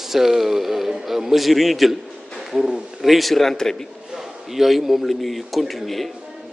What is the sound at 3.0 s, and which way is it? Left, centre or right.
Speech, centre.